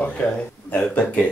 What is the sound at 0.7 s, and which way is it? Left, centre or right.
Speech, left.